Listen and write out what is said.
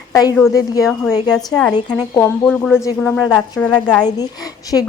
তাই রোদে দেওয়া হয়ে গেছে। আর এখানে কম্বলগুলো যেগুলো আমরা রাত্রেবেলা গায়ে দিই সেগুলো।